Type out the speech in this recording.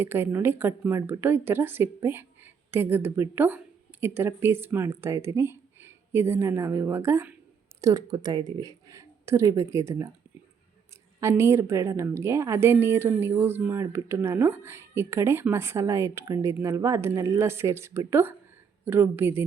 ಕಾಯಿ ನೋಡಿ ಕಟ್ ಮಾಡಿಬಿಟ್ಟು ಈ ಥರ ಸಿಪ್ಪೆ ತೆಗೆದುಬಿಟ್ಟು ಈ ಥರ ಪೀಸ್ ಮಾಡ್ತಾಯಿದ್ದೀನಿ. ಇದನ್ನು ನಾವಿವಾಗ ತುರ್ಕೋತಾ ಇದ್ದೀವಿ. ತುರಿಬೇಕು ಇದನ್ನು. ಆ ನೀರು ಬೇಡ ನಮಗೆ. ಅದೇ ನೀರನ್ನು ಯೂಸ್ ಮಾಡಿಬಿಟ್ಟು ನಾನು ಈ ಕಡೆ ಮಸಾಲ ಇಟ್ಕೊಂಡಿದ್ನಲ್ವ, ಅದನ್ನೆಲ್ಲ ಸೇರಿಸ್ಬಿಟ್ಟು ರುಬ್ಬಿದ್ದೀನಿ.